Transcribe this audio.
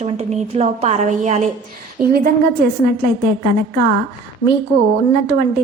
నీటిలో పారవేయాలి. ఈ విధంగా చేసినట్లయితే కనుక మీకు ఉన్నటువంటి